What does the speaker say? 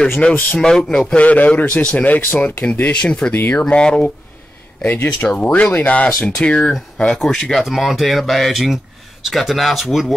There's no smoke, no pet odors. It's in excellent condition for the year model. And just a really nice interior. Of course, you got the Montana badging. It's got the nice woodwork.